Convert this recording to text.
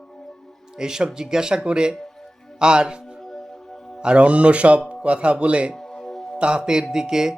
এইসব জিজ্ঞাসা করে আর অন্য সব কথা বলে তাঁতের দিকে।